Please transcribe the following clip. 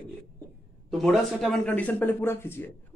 तो मॉडल्स का term and condition पहले पूरा कीजिए।